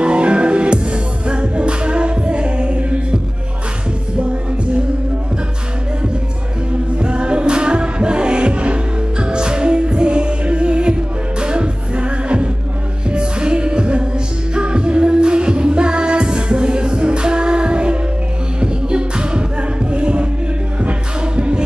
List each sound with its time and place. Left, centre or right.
0.0 s music: right
7.0 s music: right